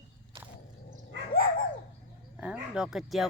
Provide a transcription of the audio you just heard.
เอ้า ดอกกระเจียว